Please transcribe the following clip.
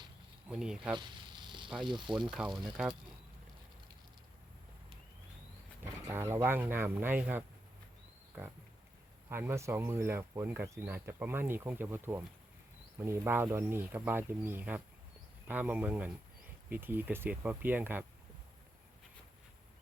มื้อนี้ครับ พายุฝนเข้านะครับ จับตาระวังน้ำในครับ กับ ผ่านมา2 มือแล้วฝนกับสินาจะประมาณนี้คงจะบ่ท่วม มื้อนี้บ่าวดอนนี่กับบ่าวจะมีครับ พามาเมืองกัน วิธีเกษตรพอเพียงครับ